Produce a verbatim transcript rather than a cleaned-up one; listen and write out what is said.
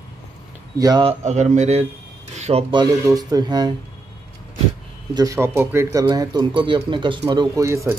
या अगर मेरे शॉप वाले दोस्त हैं जो शॉप ऑपरेट कर रहे हैं तो उनको भी अपने कस्टमरों को ये सजेस्ट।